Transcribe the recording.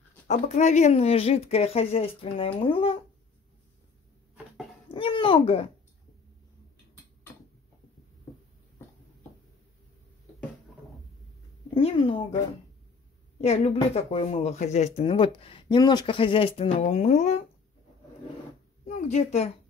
Обыкновенное жидкое хозяйственное мыло. Немного. Немного. Я люблю такое мыло хозяйственное. Вот немножко хозяйственного мыла. Ну, где-то.